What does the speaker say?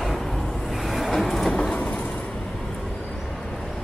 (no speech)